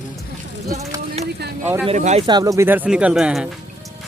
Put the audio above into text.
और मेरे भाई साहब लोग भी इधर से निकल रहे हैं।